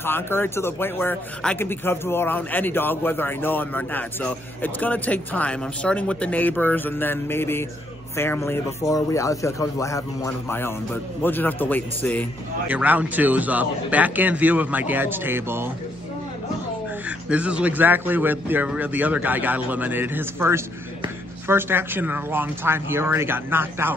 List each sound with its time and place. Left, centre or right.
0.0 s speech: centre
12.6 s speech: centre
17.3 s speech: centre